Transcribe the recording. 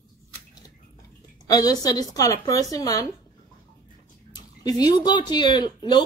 As I said, it's called a persimmon. If you go to your local